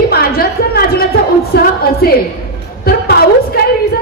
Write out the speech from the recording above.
माझ्यात जर नाचण्याचा उत्साह असेल तर पाऊस काय रिझन.